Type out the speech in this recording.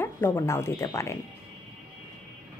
লবণ নাও দিতে পারেন।